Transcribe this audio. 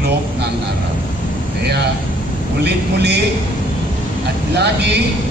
Ng araw. Kaya ulit-muli at lagi.